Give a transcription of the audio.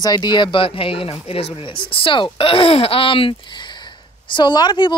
idea, but hey, you know, it is what it is. So, so a lot of people